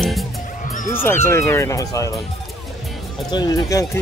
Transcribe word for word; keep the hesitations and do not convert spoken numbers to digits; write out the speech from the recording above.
This is actually a very nice island. I tell you, you can keep.